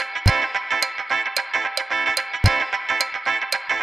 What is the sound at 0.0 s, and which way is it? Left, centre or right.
Music, centre.